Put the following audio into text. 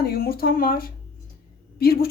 Yumurtam var. 1,5